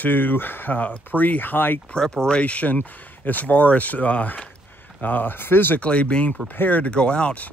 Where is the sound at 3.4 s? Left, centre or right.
Left.